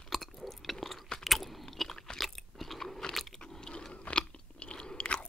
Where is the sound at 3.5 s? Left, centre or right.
Centre.